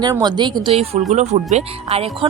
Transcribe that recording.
মধ্যেই কিন্তু এই ফুলগুলো ফুটবে। আর এখন।